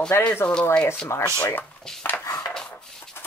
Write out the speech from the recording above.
That is a little ASMR for you.